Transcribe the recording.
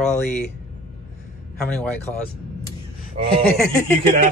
Probably, how many White Claws? Oh, you could ask.